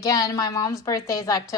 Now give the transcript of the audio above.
Again, my mom's birthday is October.